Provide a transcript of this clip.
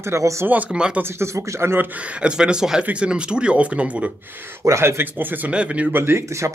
Hat er daraus sowas gemacht, dass sich das wirklich anhört, als wenn es so halbwegs in einem Studio aufgenommen wurde. Oder halbwegs professionell. Wenn ihr überlegt, ich habe